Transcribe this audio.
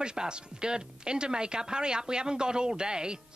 Push bus. Good. Into makeup. Hurry up. We haven't got all day.